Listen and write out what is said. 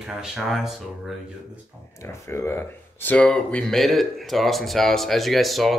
Kind of shy, so we're ready to get this pumped. I feel that. So we made it to Austin's house. As you guys saw,